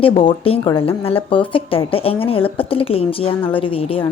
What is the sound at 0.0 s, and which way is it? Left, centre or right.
Speech, left.